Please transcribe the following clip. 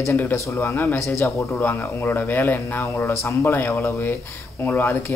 ஏஜென்ட்டுக்கிட்ட சொல்லுவாங்க, மெசேஜாக போட்டு விடுவாங்க. உங்களோட வேலை என்ன, உங்களோட சம்பளம் எவ்வளவு, உங்களோட அதுக்கு.